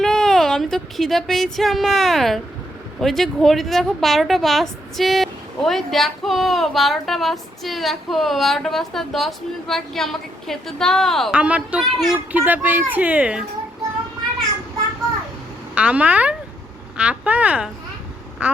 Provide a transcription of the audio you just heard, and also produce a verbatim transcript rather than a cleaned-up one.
আমি তো খিদা পেয়েছে আমার। ওই যে ঘড়িতে দেখো বারোটা বাজছে। ওই দেখো বারোটা বাজছে, দেখো বারোটা বাজতে আর দশ মিনিট বাকি, আমাকে খেতে দাও, আমার তো খুব খিদা পেয়েছে। আমার আপা?